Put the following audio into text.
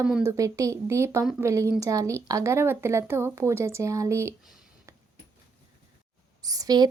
ముందు పెట్టి దీపం వెలిగించాలి. అగరవత్తులతో పూజ చేయాలి.